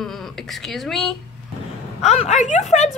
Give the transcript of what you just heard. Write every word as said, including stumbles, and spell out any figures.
Um, excuse me? Um, are you friends